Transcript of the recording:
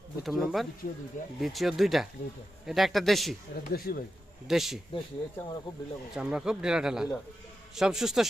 প্রথম নাম্বার। বিচিও দুইটা। বিচিও দুইটা। দুইটা। এটা একটা দেশি। এটা দেশি ভাই। দেশি। দেশি, এই চামড়া খুব ঢিলা ভাই। চামড়া খুব ঢেলা ঢেলা। ঢিলা। সব সুস্থ।